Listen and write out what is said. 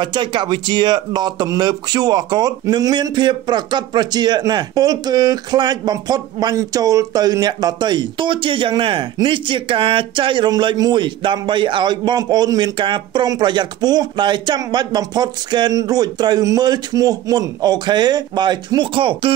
ច្ចេកវិទ្យាដ៏ទំនើប QR code នឹងមានភាពប្រាកដប្រជាណាស់ ពោលគឺខ្លាចបំផុតបាញ់ចូលទៅអ្នកដទៃ។ ទោះជាយ៉ាងណា នេះជាការចែករំលែកមួយដើម្បីឲ្យបងប្អូនមានការប្រុងប្រយ័ត្នខ្ពស់ ដែលចាំបាច់បំផុត scan រួចត្រូវមើលឈ្មោះមុន។ OK បើឈ្មោះខុសគឺ